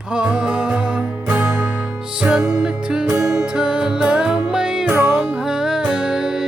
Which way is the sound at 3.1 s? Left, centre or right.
Right.